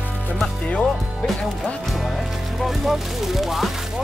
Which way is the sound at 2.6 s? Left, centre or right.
Centre.